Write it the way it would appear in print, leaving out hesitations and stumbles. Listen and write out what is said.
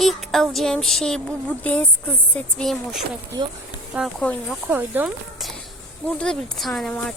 İlk alacağım şey bu. Bu deniz kızı seti benim hoşuma gidiyor. Ben koynuma koydum. Burada bir tane var.